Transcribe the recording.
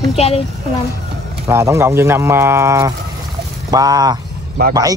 Cha đi. Là tổng cộng Dương năm 3 7.